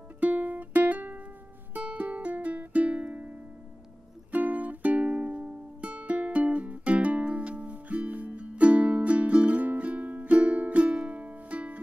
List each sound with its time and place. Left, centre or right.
0.2 s music: right